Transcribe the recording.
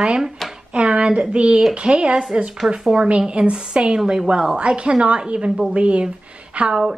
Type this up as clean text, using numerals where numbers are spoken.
And the KS is performing insanely well. I cannot even believe how